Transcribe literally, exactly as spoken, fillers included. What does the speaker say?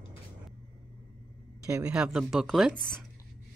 Okay, we have the booklets.